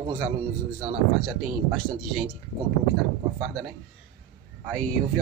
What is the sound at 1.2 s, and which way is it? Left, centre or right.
A man's voice, centre.